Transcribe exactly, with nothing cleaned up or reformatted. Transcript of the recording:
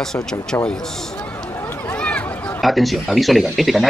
Chau, chau, adiós. Atención, aviso legal. Este canal.